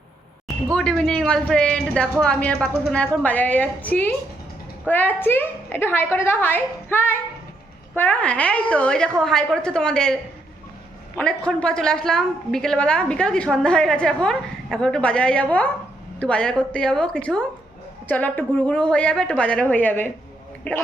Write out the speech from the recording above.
Good evening all friend. দেখো আমি আর পাকু সোনা এখন বাজারে যাচ্ছি। কোথায় যাচ্ছি? একটু হাই করে দাও, হাই হাই করো। হ্যাঁ এই তো, এই দেখো হাই করেছে তোমাদের। অনেকক্ষণ পর চলে আসলাম বিকেলবেলা, বিকেল কি সন্ধ্যা হয়ে গেছে এখন। এখন একটু বাজারে যাব, একটু বাজার করতে যাব কিছু। চলো একটু ঘুরু ঘুরু হয়ে যাবে, একটু বাজারে হয়ে যাবে।